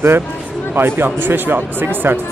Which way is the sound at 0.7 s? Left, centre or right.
Right.